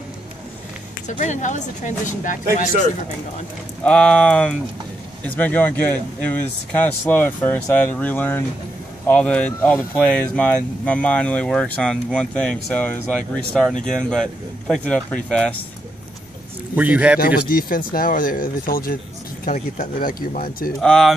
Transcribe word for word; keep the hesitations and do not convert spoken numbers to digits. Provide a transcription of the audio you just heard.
So, Brandon, how has the transition back to wide Thank you, sir. receiver been going? Um, it's been going good. It was kind of slow at first. I had to relearn all the all the plays. My my mind only works on one thing, so it was like restarting again, but picked it up pretty fast. Were you happy to done with defense now, or they, they told you to kind of keep that in the back of your mind too? Um,